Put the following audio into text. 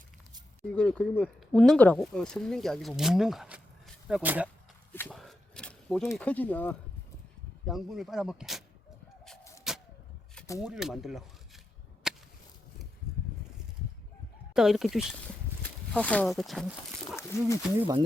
이거를 그림을 웃는 거라고? 섞는 게 아니고 묶는 거야. 그래갖고 이제 모종이 커지면 양분을 빨아먹게 봉우리를 만들려고. 다가 이렇게 주시. 하하, 그 참. 여기 비닐 맞네.